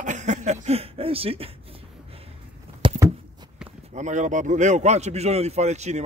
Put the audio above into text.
Eh sì. Mamma che roba brutta. Leo, qua c'è bisogno di fare il cinema.